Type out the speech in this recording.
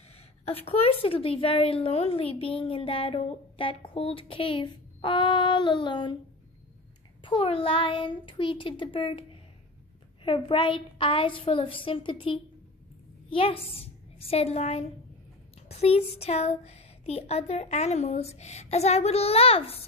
Of course it'll be very lonely being in that cold cave all alone. Poor Lion, tweeted the bird, her bright eyes full of sympathy. Yes, said Lion. Please tell the other animals, as I would love